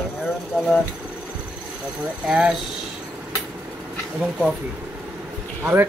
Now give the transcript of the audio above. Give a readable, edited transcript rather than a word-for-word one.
Maroon colour, তারপরে ash এবং coffee. আরও।